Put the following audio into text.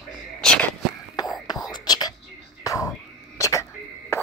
Chicka, boo, boo, chicka, boo, chicka.